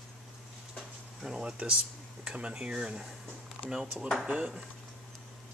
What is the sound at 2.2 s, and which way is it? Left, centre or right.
Speech, centre.